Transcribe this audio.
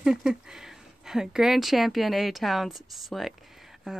Grand Champion A-Town's Slick.